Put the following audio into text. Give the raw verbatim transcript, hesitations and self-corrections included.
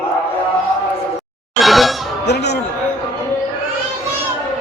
జరండి.